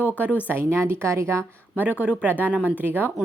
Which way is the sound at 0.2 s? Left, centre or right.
Right.